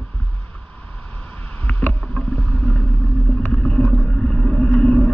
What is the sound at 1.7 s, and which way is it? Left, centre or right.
Rowboat, left.